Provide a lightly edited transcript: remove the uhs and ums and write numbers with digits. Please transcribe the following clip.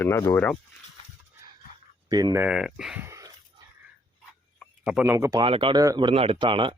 ദൂരം. പിന്നെ അപ്പോൾ നമുക്ക് പാലക്കാട് ഇവിടുന്ന് അടുത്താണ്.